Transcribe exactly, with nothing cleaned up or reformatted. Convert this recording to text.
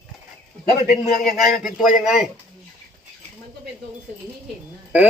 แล้วมันเป็นเมืองยังไงมันเป็นตัวยังไง มันก็เป็นตรงสื่อที่เห็นน่ะ เอ